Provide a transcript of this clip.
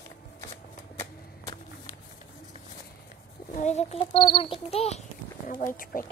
இதுக்குள்ளே போக மாட்டேங்குதே. போயிடுச்சு போயிடுச்சு.